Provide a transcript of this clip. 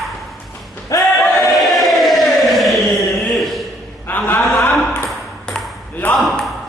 เฮ้ย ตามตามตาม อย่ายอม